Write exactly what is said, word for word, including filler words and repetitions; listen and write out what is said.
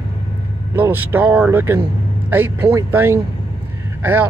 Little star looking eight point thing out.